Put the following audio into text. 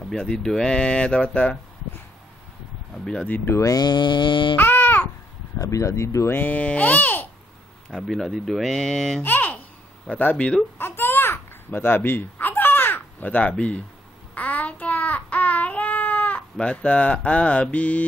Abi nak tidur eh, Tabata. Abi nak tidur eh. Abi nak tidur eh. Abi nak tidur eh. Bata Abi tu? Bata Abi. Bata Abi. Bata Abi.